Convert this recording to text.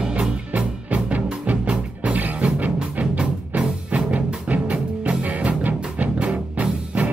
(no speech)